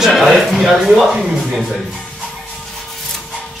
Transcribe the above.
Ale nie łapie mi już więcej.